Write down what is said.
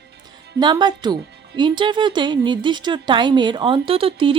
number 2, ইন্টারভিউতে নির্দিষ্ট টাইমের অন্তত 30